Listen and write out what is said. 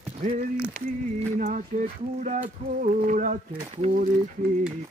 Medicina que cura, cura, que purifica.